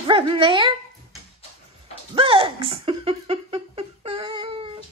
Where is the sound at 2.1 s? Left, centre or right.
Centre.